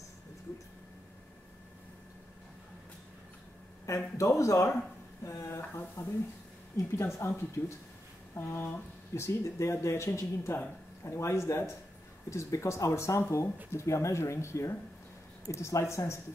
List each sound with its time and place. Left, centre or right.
3.8 s speech: left
5.2 s a sound: left
5.6 s speech: left